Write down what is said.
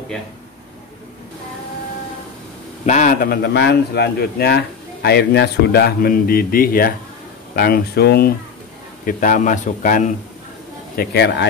Ya. Nah teman-teman, selanjutnya airnya sudah mendidih ya. Langsung kita masukkan ceker.